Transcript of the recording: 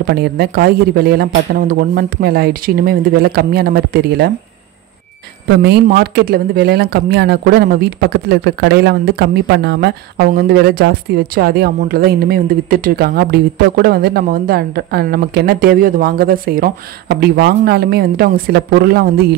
பண்ணியிருந்தேன். காய்கறி விலையெல்லாம் பார்த்தோன்னா வந்து 1 மந்த்துக்கு மேலே ஆயிடுச்சு. இனிமேல் வந்து விலை கம்மியான மாதிரி தெரியல. இப்போ மெயின் மார்க்கெட்டில் வந்து விலையெல்லாம் கம்மியானால் கூட நம்ம வீட்டு பக்கத்தில் இருக்கிற கடையெல்லாம் வந்து கம்மி பண்ணாமல் அவங்க வந்து விலை ஜாஸ்தி வச்சு அதே அமௌண்ட்டில் தான் இன்னுமே வந்து விற்றுட்ருக்காங்க. அப்படி விற்றா கூட வந்து நம்ம வந்து நமக்கு என்ன தேவையோ அது வாங்க தான் செய்கிறோம். அப்படி வாங்கினாலுமே வந்துட்டு அவங்க சில பொருள்லாம் வந்து